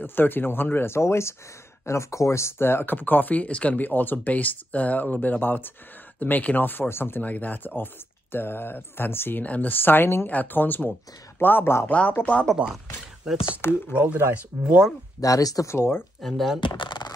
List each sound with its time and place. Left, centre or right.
0.0 s speech: left
1.9 s speech: left
3.8 s speech: left
7.2 s speech: left
9.4 s speech: left
10.3 s speech: left
13.2 s speech: centre
13.6 s speech: left
13.9 s speech: right
15.3 s speech: left
16.2 s speech: centre